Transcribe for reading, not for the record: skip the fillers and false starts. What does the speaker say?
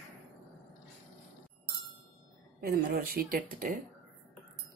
இது மாதிரி ஒரு ஷீட் எடுத்துகிட்டு.